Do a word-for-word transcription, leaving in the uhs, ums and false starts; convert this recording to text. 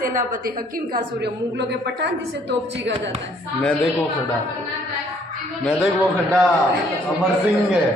सेनापति हकीम खां सूर्य, मुगलों के पठान जिसे तोपची कहा जाता है। मैं देख वो खड़ा, मैं देख वो खड़ा अमर सिंह है।